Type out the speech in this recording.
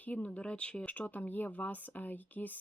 До речі, якщо там є у вас якісь